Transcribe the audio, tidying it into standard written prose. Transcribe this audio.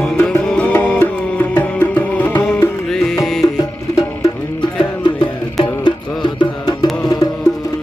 মন রে, মন কেন এত কথা বলে।